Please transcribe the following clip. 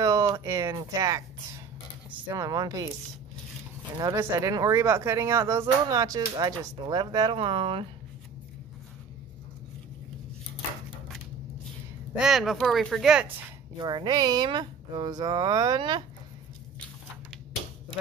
Intact. Still in one piece. And notice I didn't worry about cutting out those little notches. I just left that alone. Then, before we forget, your name goes on the